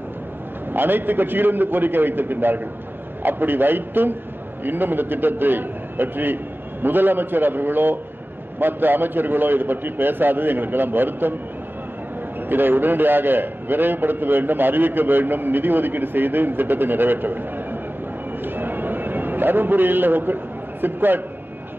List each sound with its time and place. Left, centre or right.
0.7 s a man's voice: right
12.4 s a man's voice: right
18.4 s a sound: right
20.8 s a man's voice: right